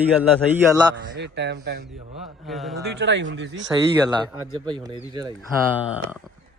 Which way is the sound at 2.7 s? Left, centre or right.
Right.